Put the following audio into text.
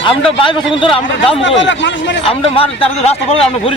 আমরা বাইপাস আমরা দাম কই, আমরা তারা রাস্তা আমরা ঘুরে।